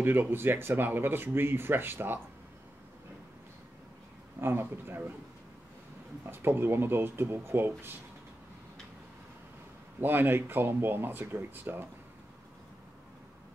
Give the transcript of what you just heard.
Up was the XML. If I just refresh that, and I've got an error. That's probably one of those double quotes. Line 8, column 1, that's a great start.